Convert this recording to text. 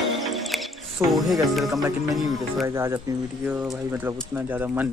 So hey guys, welcome back in my new video. So guys आज अपनी video भाई मतलब उतना ज़्यादा मन।